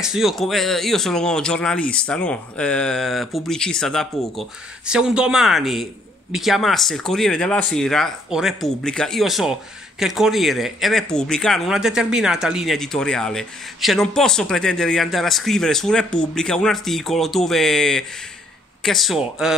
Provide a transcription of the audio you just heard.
Io sono giornalista, no? Pubblicista da poco. Se un domani mi chiamasse il Corriere della Sera o Repubblica, io so che il Corriere e Repubblica hanno una determinata linea editoriale. Cioè non posso pretendere di andare a scrivere su Repubblica un articolo dove, che so,